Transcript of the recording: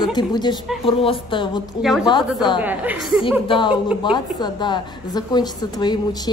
Ты будешь просто вот улыбаться, всегда улыбаться, да, закончится твои мучения.